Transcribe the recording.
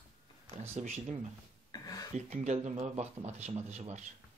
Ben size bir şey diyeyim mi? İlk gün geldim eve baktım ateşim ateşi var.